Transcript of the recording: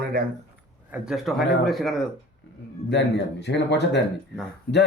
Adjust হয়নি বলে সেখানে দেননি আপনি, সেখানে পয়সা দেননি। না। যাই।